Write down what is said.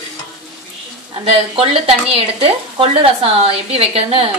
அந்த கொள்ளு தண்ணியை எடுத்து கொள்ளு ரசம் எப்படி வைக்கிறதுன்னு.